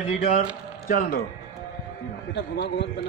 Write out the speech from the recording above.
Leader चल दो। बेटा घुमा घुमा।